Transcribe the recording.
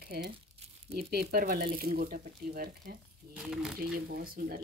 है ये पेपर वाला, लेकिन गोटा पट्टी वर्क है। ये मुझे ये बहुत सुंदर।